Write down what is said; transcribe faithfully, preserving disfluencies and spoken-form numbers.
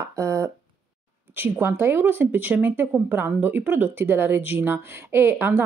Eh, cinquanta euro semplicemente comprando i prodotti della Regina e andando.